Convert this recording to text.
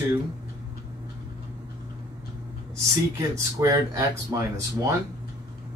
2 secant squared x minus 1.